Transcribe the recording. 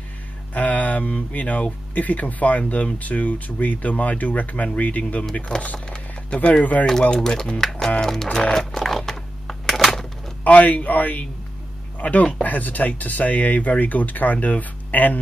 You know, if you can find them to read them, I do recommend reading them because they're very, very well written, and I don't hesitate to say a very good kind of end.